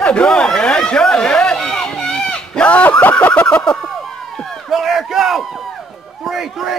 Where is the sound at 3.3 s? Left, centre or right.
Left.